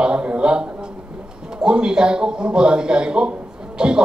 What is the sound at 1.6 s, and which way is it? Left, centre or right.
A man's voice, right.